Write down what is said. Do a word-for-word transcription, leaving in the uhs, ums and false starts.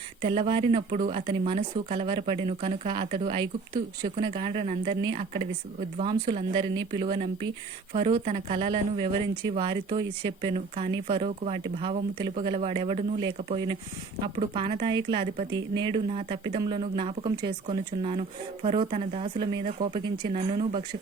తెల్లవారినప్పుడు అతని మనస్సు కలవరపడెను కనుక అతడు ఐగుప్తు శకునగాండ్రనందరినీ అక్కడి విద్వాంసులందరినీ పిలువనంపి ఫరో తన కలలను వివరించి వారితో చెప్పెను. కాని ఫరోకు వాటి భావము తెలుపగలవాడెవడునూ లేకపోయెను. అప్పుడు పానదాయకుల అధిపతి, నేడు నా తప్పిదములను జ్ఞాపకం చేసుకొనుచున్నాను. ఫరో తన దాసుల మీద కోపగించి నన్నును.